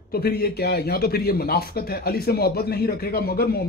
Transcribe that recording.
तो फिर ये क्या है? या तो फिर ये मुनाफ़िक़त है, अली से मोहब्बत नहीं रखेगा मगर।